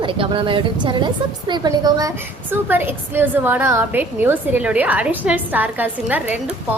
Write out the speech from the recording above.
மறக்காம நம்ம யூடியூப் சேனலை சப்ஸ்கிரைப் பண்ணிக்கோங்க. Super எக்ஸ்க்ளூசிவான update, new சீரியலுடைய additional star casting தான் ரெண்டு.